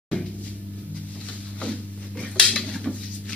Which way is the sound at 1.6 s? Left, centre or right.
Left.